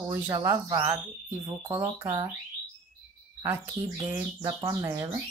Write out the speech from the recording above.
Arroz já lavado e vou colocar aqui dentro da panela.